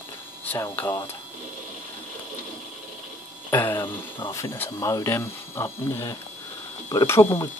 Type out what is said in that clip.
Sound card. I think that's a modem up there. But the problem with